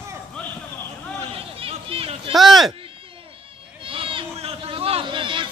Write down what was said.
Hei!